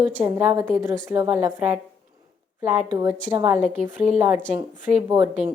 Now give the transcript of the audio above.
చంద్రావతి దృష్టిలో వాళ్ళ ఫ్లాట్ వచ్చిన వాళ్ళకి free lodging, free boarding.